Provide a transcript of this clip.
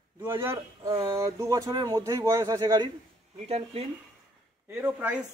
2000 2 বছরের মধ্যেই বয়স আছে গাড়ির, neat and clean. এরও প্রাইস।